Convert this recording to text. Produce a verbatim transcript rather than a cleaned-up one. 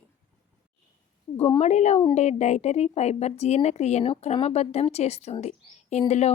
గుమ్మడిలో ఉండే dietary fibre జీర్ణక్రియను క్రమబద్ధం చేస్తుంది. ఇందులో.